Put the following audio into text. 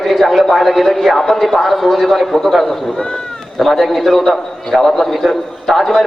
चांगलं पाहायला गेलं की आपण ते पाहणं सोडून देतो आणि फोटो काढणं सुरू करतो. तर माझा एक मित्र होता, गावातलाच मित्र, ताजमहल.